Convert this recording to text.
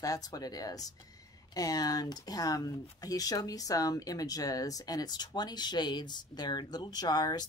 That's what it is. And he showed me some images, and it's 20 shades. They're little jars.